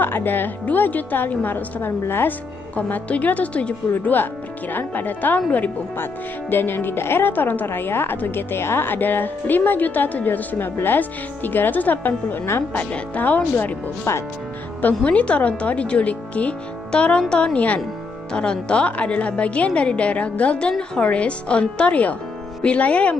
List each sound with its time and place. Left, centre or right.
0.0 s a woman's voice: left
2.7 s speech: left
4.1 s a woman's voice: left
6.5 s a woman's voice: left
14.1 s speech: left
15.0 s speech: left
17.6 s speech: left
18.3 s speech: centre